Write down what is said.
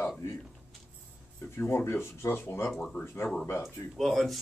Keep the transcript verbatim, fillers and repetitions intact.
You. If you want to be a successful networker, it's never about you. Well,